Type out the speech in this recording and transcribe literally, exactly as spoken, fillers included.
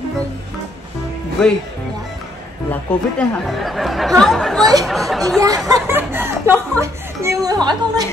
Vi. Vi. Dạ. Là Covid đó hả? Không, Vi. Dạ. Trời ơi, nhiều người hỏi con này.